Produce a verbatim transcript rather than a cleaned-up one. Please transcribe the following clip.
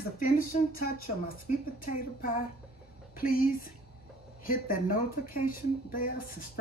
The finishing touch of my sweet potato pie. Please hit that notification bell, subscribe.